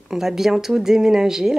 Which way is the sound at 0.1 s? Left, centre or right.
Centre.